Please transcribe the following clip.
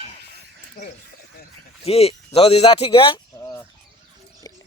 কি জগদীশ দা, ঠিক না?